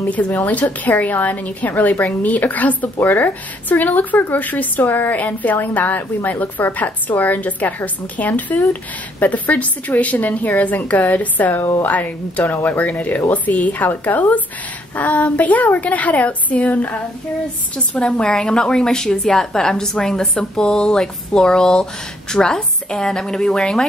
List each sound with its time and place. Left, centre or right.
0.1 s a woman's voice: left
18.2 s a woman's voice: left